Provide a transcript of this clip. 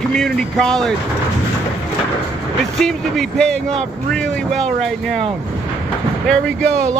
Community College. It seems to be paying off really well right now. There we go.